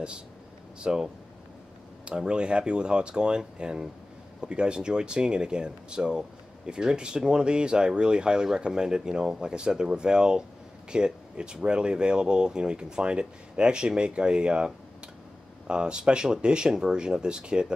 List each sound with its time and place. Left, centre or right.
0.7 s speech: centre